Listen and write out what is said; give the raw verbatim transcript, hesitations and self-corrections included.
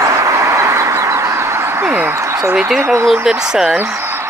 Here, so we do have a little bit of sun.